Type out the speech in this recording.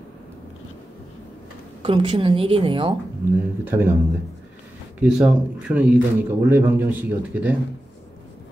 그럼 Q는 1이네요. 네, 그 답이 나오는 거예요. 그래서 Q는 1이 되니까 원래 방정식이 어떻게 돼?